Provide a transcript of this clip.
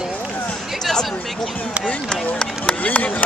It doesn't make you.